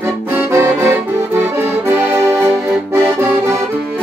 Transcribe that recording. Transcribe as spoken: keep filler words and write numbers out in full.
(no speech)